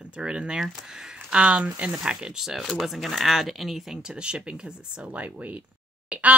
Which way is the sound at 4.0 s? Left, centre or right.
Centre.